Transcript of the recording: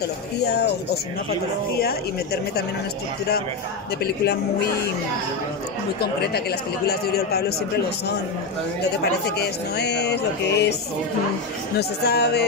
Patología o su no patología, y meterme también en una estructura de película muy, muy concreta, que las películas de Oriol Pablo siempre lo son. Lo que parece que es no es, lo que es no se sabe.